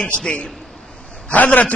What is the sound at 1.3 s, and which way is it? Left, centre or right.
Speech, left.